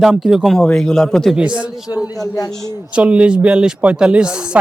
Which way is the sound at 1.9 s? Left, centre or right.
Left.